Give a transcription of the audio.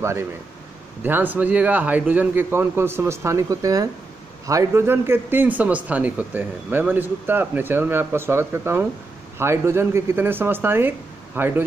बारे में। ध्यान समझिएगा, हाइड्रोजन के कौन कौन समस्थानिक होते हैं। हाइड्रोजन के 3 समस्थानिक होते हैं। मैं मनीष गुप्ता अपने चैनल में आपका स्वागत करता हूं। हाइड्रोजन के कितने समस्थानिक? हाइड्रोजन।